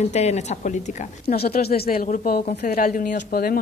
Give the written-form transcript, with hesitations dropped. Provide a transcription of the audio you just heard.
En estas políticas. Nosotros desde el Grupo Confederal de Unidos Podemos.